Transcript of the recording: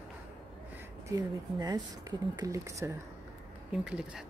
ديال بيت النعاس، يمكن لك تحط.